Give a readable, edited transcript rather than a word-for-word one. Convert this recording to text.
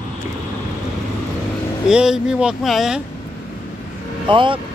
ये Emmy walk में आए हैं और।